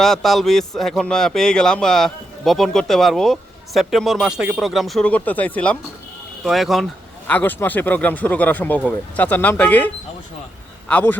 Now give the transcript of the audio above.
তাল বীজ এখন পেয়ে গেলাম, বপন করতে পারবো। সেপ্টেম্বর মাস থেকে প্রোগ্রাম শুরু করতে চাইছিলাম, তো এখন আগস্ট মাসে প্রোগ্রাম শুরু করা সম্ভব হবে। চাচার নামটা কি? আবু।